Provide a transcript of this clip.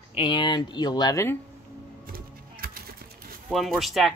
And 11. One more stack